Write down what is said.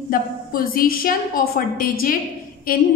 The position of a digit in